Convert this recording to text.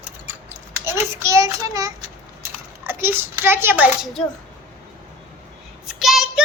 એની scale છે ને આખી સ્ટ્રેચેબલ છે. જો, સ્કેલ.